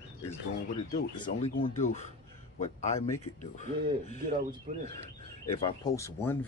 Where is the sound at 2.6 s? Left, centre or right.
Left.